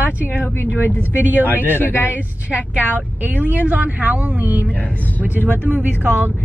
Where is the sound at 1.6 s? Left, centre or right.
Left.